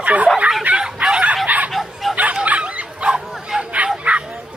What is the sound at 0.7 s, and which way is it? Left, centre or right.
Bow-wow, right.